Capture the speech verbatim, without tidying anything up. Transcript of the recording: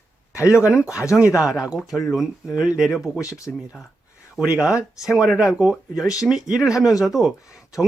달려가는 과정이다라고 결론을 내려보고 싶습니다. 우리가 생활을 하고 열심히 일을 하면서도.